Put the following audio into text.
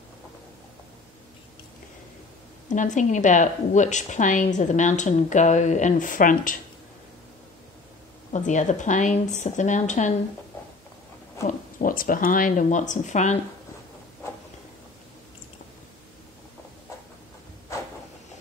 And I'm thinking about which planes of the mountain go in front of the other planes of the mountain, what's behind and what's in front.